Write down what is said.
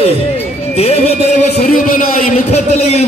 ദേവദേവ സ്വരൂപനായി മുഖത്തലയിൽ.